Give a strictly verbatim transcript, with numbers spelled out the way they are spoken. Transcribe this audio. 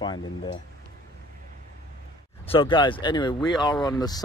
Find in there. So guys, anyway, we are on the